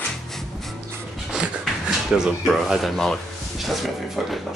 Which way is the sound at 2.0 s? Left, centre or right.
Centre.